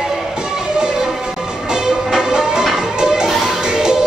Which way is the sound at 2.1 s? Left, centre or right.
Centre.